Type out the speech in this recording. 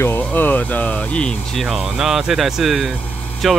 92的曳引机哈，那这台是较为。